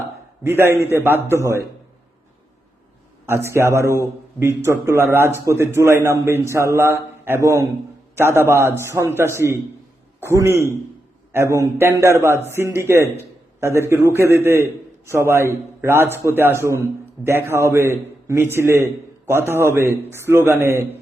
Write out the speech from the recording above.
বিদায় নিতে বাধ্য হয়। আজকে আবারও বীর চট্টলার রাজপথে জুলাই নামবে ইনশাআল্লাহ, এবং চাঁদাবাজ, সন্ত্রাসী, খুনি এবং টেন্ডারবাজ সিন্ডিকেট তাদেরকে রুখে দিতে সবাই রাজপথে আসুন। দেখা হবে মিছিলে, কথা হবে স্লোগানে।